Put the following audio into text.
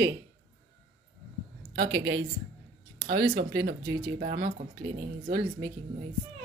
Okay guys, I always complain of JJ, but I'm not complaining. He's always making noise.